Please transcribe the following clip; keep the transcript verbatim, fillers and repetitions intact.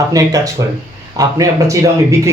আপনি এক কাজ করেন, আপনি আপনার চিটাগংয়ে বিক্রি।